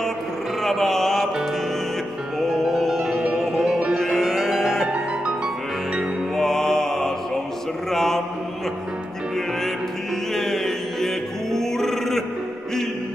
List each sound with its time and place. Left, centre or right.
0.6 s music: centre
2.5 s music: centre
4.9 s music: right
6.3 s music: centre
7.9 s mantra: centre
10.3 s music: centre